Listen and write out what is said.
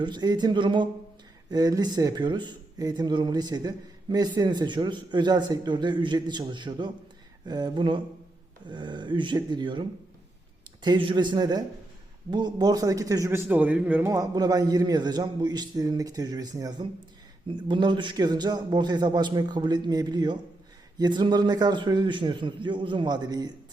Eğitim durumu lise yapıyoruz. Eğitim durumu lisede. Mesleğini seçiyoruz. Özel sektörde ücretli çalışıyordu. Bunu ücretli diyorum. Tecrübesine de bu borsadaki tecrübesi de olabilir, bilmiyorum ama buna ben 20 yazacağım. Bu işlerindeki tecrübesini yazdım. Bunları düşük yazınca borsa hesabı açmayı kabul etmeyebiliyor. Yatırımları ne kadar süreli düşünüyorsunuz diyor. Uzun vadeli.